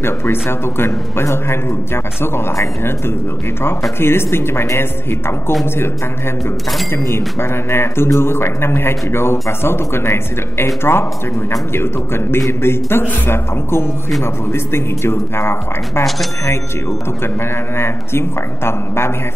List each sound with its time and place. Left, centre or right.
0.0 s speech: left
4.0 s speech: left
7.1 s speech: left
17.7 s speech: left